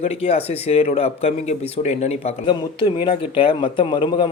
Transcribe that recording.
சிறகடிக்க ஆசை சீரியலோட upcoming episode என்னன்னு பார்க்கலாம். முத்து மீனா கிட்ட மற்ற மருமக.